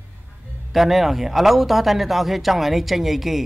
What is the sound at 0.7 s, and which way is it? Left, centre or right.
Speech, centre.